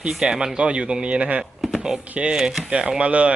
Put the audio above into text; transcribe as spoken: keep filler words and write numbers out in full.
ที่แกะมันก็อยู่ตรงนี้นะฮะ โอเค แกะออกมาเลย